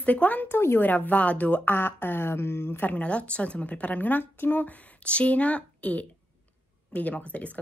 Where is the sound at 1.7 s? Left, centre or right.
Left.